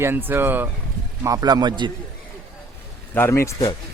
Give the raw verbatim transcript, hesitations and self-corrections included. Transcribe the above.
यांचं मापला मस्जिद, धार्मिक स्थळ.